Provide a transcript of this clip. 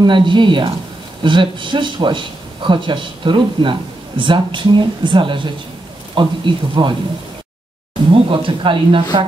Nadzieja, że przyszłość, chociaż trudna, zacznie zależeć od ich woli. Długo czekali na